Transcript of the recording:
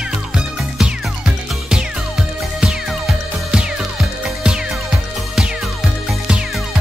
(no speech)